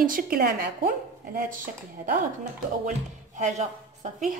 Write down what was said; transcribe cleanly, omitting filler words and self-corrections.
نشكلها معكم على هذا الشكل هذا. غادي ناخذ أول حاجة صفيحه.